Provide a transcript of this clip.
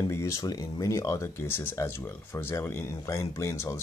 Can be useful in many other cases as well. For example, in inclined planes also.